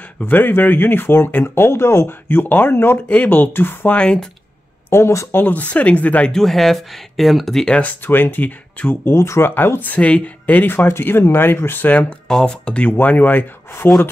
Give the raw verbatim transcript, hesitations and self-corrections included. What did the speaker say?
Very, very uniform. And although you are not able to find almost all of the settings that I do have in the S twenty-two Ultra, I would say eighty-five to even ninety percent of the One U I four.